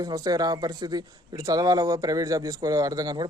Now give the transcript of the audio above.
వస్తే రా పరిస్థితి, ఇటు చదవాలో ప్రైవేట్ జాబ్ చేసుకోవాలో అర్థం కాని కూడా.